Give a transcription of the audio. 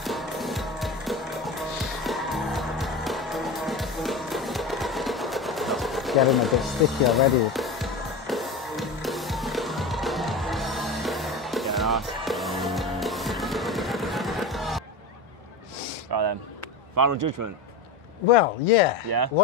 Getting a bit sticky already. Yeah, nice. Right then, final judgment. Well, yeah. Yeah?